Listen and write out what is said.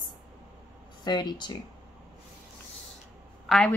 32. I